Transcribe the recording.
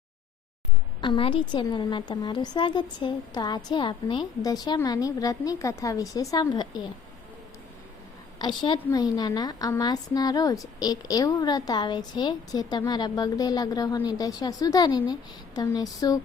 અમારી ચેનલમાં તમારું સ્વાગત છે. તો આજે આપણે દશામાની વ્રતની કથા વિશે સાંભળીએ. અષાઢ મહિનાના અમાસના રોજ એક એવું વ્રત આવે છે જે તમારા બગડેલા ગ્રહોની દશા સુધારીને તમને સુખ.